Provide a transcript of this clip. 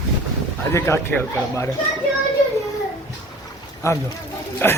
આજે કા ખેલ કરે બારે. આમ જો.